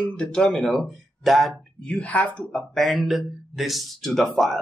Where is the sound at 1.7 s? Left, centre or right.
Centre.